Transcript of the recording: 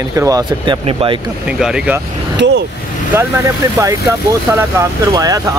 करवा सकते हैं अपनी बाइक का, अपनी गाड़ी का। तो कल मैंने अपनी बाइक का बहुत सारा काम करवाया था।